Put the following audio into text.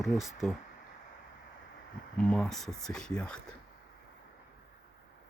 Просто маса цих яхт.